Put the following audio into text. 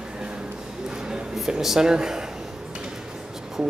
Fitness center. There's a pool.